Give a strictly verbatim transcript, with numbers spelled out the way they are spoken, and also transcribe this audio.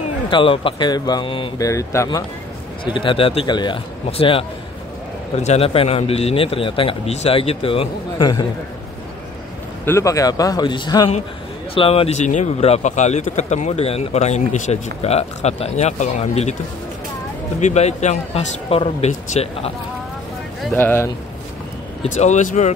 Kalau pakai Bank Berita mah sedikit hati-hati kali ya. Maksudnya rencana pengen ngambil di sini ternyata nggak bisa gitu. Lalu pakai apa? Ojisan selama di sini beberapa kali itu ketemu dengan orang Indonesia juga, katanya kalau ngambil itu lebih baik yang paspor B C A dan it's always work.